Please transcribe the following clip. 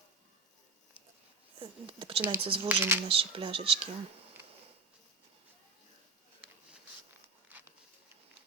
Де починається звуження нашої пляшечки.